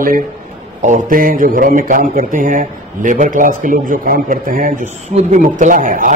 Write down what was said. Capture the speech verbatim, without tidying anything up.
वाले, औरतें जो घरों में काम करती हैं, लेबर क्लास के लोग जो काम करते हैं, जो सूद में मुब्तला हैं।